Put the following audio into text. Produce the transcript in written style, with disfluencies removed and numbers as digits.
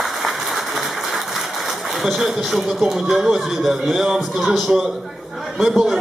Вибачайте, що в такому діалозі йде, але я вам скажу, що ми були.